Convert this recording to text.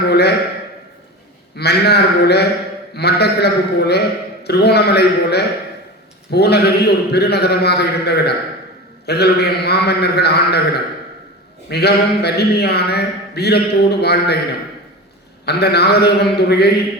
போல, மன்னார் போல, மட்டக்களப்பு போல, திருகோணமலை போல பூநகரி ஒரு பெருநகரமாக இருந்த இடம். எங்களுடைய மாமன்னர்கள் ஆண்ட இடம். மிகவும் வலிமையான வீரத்தோடு வாழ்ந்த இடம். அந்த நாகதேவன் துறையை